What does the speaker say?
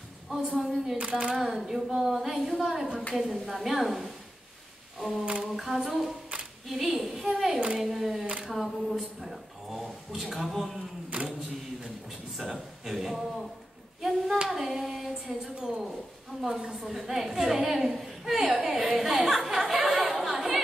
저는 일단 이번에 휴가를 받게 된다면 가족끼리 해외여행을 가보고 싶어요. 혹시 가본 여행지는 혹시 있어요? 해외에? 옛날에 제주도 한번 갔었는데 해외. 해외요, 해외. 네. 해외.